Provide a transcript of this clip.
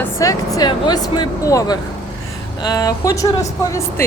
Секція, восьмий поверх. Хочу розповісти.